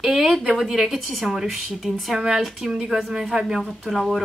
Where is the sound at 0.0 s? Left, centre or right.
Centre.